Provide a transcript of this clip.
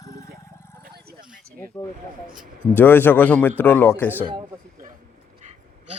જોઈ શકો છો મિત્રો લોકેશન.